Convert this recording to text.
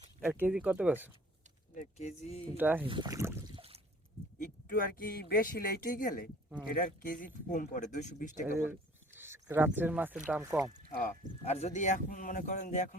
আর KG কত বেচো? KG একটু আর কি বেশি লেটে গেলে এটার কেজি কম পড়ে, 220 টাকা পড়ে। রাত্রের মাছের দাম কম। হ্যাঁ, আর যদি এখন মনে করেন যে এখন।